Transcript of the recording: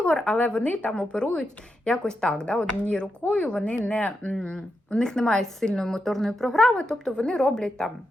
Але вони там оперують якось так, да, однією рукою, вони не, у них немає сильної моторної програми, тобто вони роблять там.